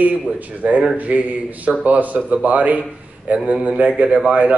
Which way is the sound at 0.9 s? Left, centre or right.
Right.